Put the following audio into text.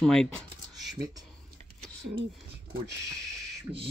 Schmidt. Schmidt. Schmidt. Schmidt.